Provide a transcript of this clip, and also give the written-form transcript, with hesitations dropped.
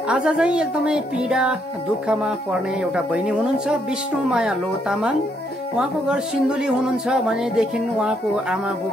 आज चाहिँ एकदमै पीडा दुःखमा पर्ने एउटा बहिनी हुनुहुन्छ, विष्णु माया लो तामाङ। उहाँको घर सिन्धुली हुनुहुन्छ भनेदेखि उहाँको आमा।